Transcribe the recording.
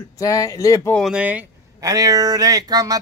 Tiens, les poneys. And here they come.